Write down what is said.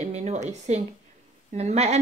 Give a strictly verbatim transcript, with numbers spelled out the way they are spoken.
Let me know what you think. And my.